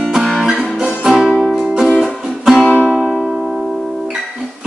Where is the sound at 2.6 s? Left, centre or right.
Left.